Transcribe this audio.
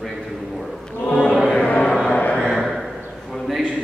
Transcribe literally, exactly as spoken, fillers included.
Pray to the Lord. Lord, hear our prayer. For the nations.